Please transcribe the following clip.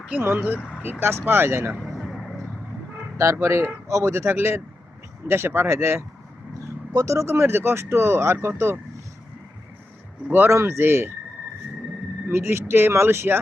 কি মন্দ কি কাজ পাওয়া যায় না। তারপরে অবৈধ থাকলে দেশে পাঠায় দেয়। কত রকমের যে কষ্ট আর কত গরম যে মিডল ইস্টে, মালয়েশিয়া।